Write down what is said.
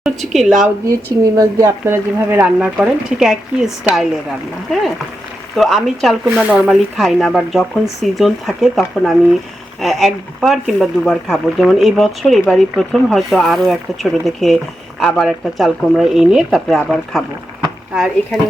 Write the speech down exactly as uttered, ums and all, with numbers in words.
হচ্ছে কি লাউ দিয়ে চিংড়ি মাছ দিয়ে আপনারা যেভাবে রান্না করেন ঠিক একই স্টাইলে রান্না। হ্যাঁ, তো আমি চাল কুমড়া নর্মালি খাই না, বাট যখন সিজন থাকে তখন আমি একবার কিংবা দুবার খাবো। যেমন এই বছর এবারই প্রথম, হয়তো আরও একটা ছোটো দেখে আবার একটা চাল কুমড়া এনে তারপরে আবার খাবো। আর এখানে।